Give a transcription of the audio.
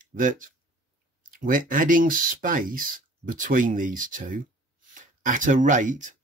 that we're adding space between these two at a rate